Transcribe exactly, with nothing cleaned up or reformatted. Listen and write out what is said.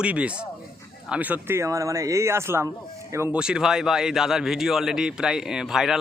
পরিবেশ। আমি সত্যি আমার মানে এই আসলাম এবং বশির ভাই বা এই দাদার ভিডিও অলরেডি প্রায় ভাইরাল।